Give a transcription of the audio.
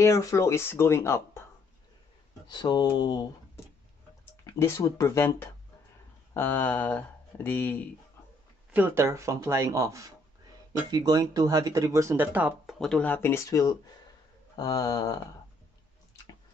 Airflow is going up. So this would prevent the filter from flying off. If you're going to have it reversed on the top, what will happen is will